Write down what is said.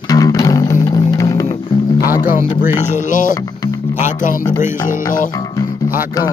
I come to praise the Lord. I come to praise the Lord. I come.